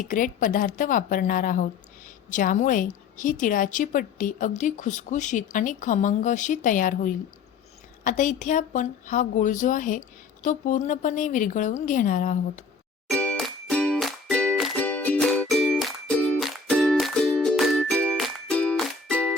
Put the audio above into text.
Secret पदार्थ वापरणार आहोत, ज्यामुळे ही तिळाची पट्टी अगदी खुसखुशीत आणि खमंग अशी तयार होईल. आता इथे आपण हा गूळ जो आहे तो पूर्णपणे विरघळवून घेणार आहोत.